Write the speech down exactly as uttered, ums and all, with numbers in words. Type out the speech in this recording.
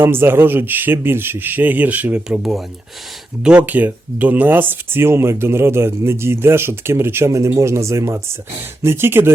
Нам загрожують ще більші, ще гірші випробування. Доки до нас в цілому, як до народу, не дійде, що такими речами не можна займатися. Не тільки до